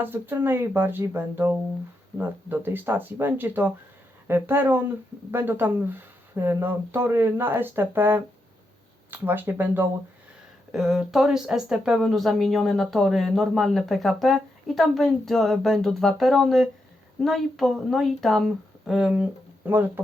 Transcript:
Nazwy, które najbardziej będą do tej stacji. Będzie to peron, będą tam no, tory na STP, właśnie będą tory z STP będą zamienione na tory normalne PKP i tam będą dwa perony, no i tam może.